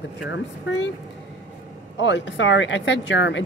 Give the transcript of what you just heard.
The germ spray. Oh, sorry, I said germ.